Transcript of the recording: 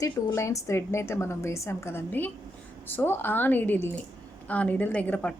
2 lines థ్రెడ్ని అయితే మనం వేసాం కదండి. సో ఆ నీడిల్ దగ్గర.